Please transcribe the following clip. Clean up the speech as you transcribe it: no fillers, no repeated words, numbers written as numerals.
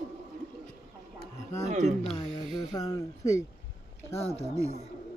Sang chin dai, sang si, sang tu ni.